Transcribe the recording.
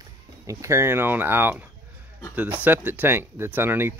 and carrying on out to the septic tank that's underneath